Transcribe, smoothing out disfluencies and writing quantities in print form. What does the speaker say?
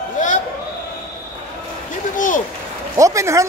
Left. Keep it move. Open her.